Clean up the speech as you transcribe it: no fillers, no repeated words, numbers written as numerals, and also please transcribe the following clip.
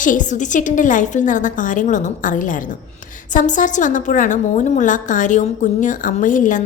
പക്ഷേ സുധിച്ചേട്ടന്റെ ലൈഫിൽ നടന്ന കാര്യങ്ങളൊന്നും അറിയില്ലായിരുന്നു. സംസാരിച്ച് വന്നപ്പോഴാണ് മോനുമുള്ള കാര്യവും കുഞ്ഞ് അമ്മയില്ലെന്ന.